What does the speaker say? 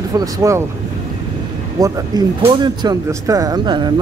Beautiful as well. What important to understand, and